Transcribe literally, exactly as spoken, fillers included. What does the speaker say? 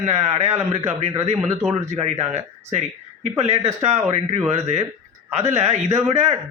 அடையாளம் இருக்குது அப்படின்றதையும் வந்து தோலுரிச்சு காட்டிட்டாங்க. சரி, இப்போ லேட்டஸ்ட்டாக ஒரு இன்டர்வியூ வருது. அதில் இதை விட.